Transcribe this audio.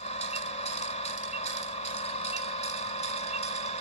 (no speech)